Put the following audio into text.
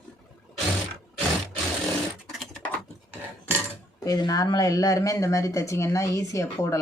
இது நார்மலாக எல்லாருமே இந்த மாதிரி தைச்சிங்கன்னா ஈஸியாக போடலாம்.